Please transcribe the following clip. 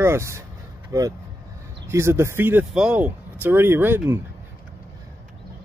Us, but he's a defeated foe. It's already written.